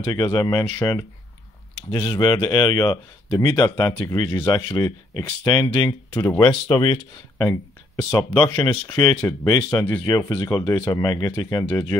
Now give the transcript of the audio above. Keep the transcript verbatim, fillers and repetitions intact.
As I mentioned, this is where the area, the mid-Atlantic ridge is actually extending to the west of it, and a subduction is created based on this geophysical data, magnetic and the